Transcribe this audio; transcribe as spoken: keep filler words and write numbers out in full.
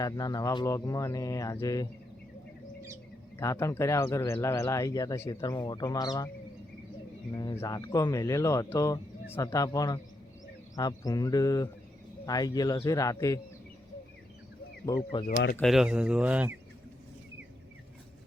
આજના નવા વ્લોગમાં. અને આજે દાંતણ કર્યા વગર વહેલા વહેલા આવી ગયા હતા ખેતરમાં ઓટો મારવા, અને ઝાટકો મેલેલો હતો છતાં પણ આ ભૂંડ આવી ગયેલો છે. રાતે બહુ પજવાડ કર્યો છે. જો.